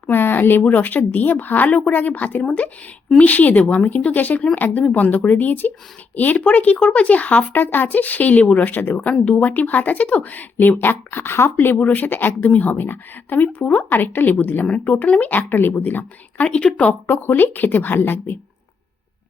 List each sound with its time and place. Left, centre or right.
0.1 s speech: left
9.2 s speech: left
16.5 s speech: centre
17.1 s speech: left